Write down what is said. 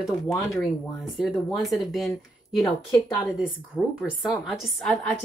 The wandering ones. They're the ones that have been, you know, kicked out of this group or something. I just